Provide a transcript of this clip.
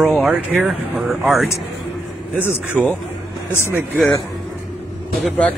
Art here, or art. This is cool. This will make a good background.